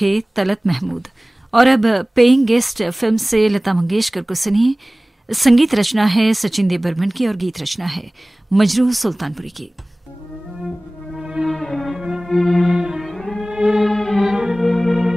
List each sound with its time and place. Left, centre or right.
0.0 s speech: centre
11.4 s music: centre
12.0 s music: centre
12.3 s speech: centre
12.6 s cello: centre
13.0 s cello: centre
13.5 s music: centre
13.7 s music: centre
14.2 s music: centre
14.6 s organ: centre